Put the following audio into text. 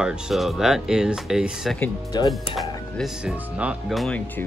So that is a second dud pack. This is not going too